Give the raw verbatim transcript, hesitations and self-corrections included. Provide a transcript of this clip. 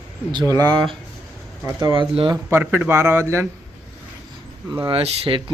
झोला आता वाजलं परफेक्ट बारा वाजल्यान ना. शेट.